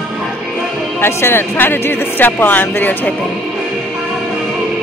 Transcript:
I shouldn't try to do the step while I'm videotaping.